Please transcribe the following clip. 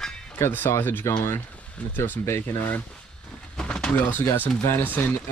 Got the sausage going. I'm gonna throw some bacon on. We also got some venison.